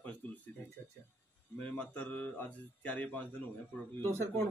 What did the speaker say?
पंचतुलसी थी। अच्छा। मेरे मात्र आज 4 या 5 दिन हो गए प्रोडक्ट। तो सर कौन?